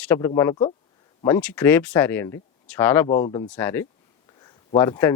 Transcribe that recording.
వచ్చేటప్పటికి మనకు మంచి క్రేప్ శారీ అండి, చాలా బాగుంటుంది శారీ. వర్త్.